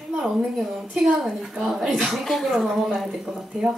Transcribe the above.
할 말 없는 게 너무 티가 나니까 빨리 다음 곡으로 넘어가야 될 것 같아요.